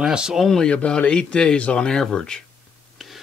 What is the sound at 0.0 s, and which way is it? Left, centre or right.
Speech, centre.